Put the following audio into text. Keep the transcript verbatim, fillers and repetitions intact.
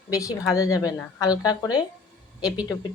বেশি ভাজা যাবে না, হালকা করে এপিট ওপিট।